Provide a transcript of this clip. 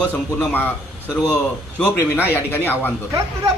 संपूर्ण सर्व शिवप्रेमींना या ठिकाणी आवाहन करतो.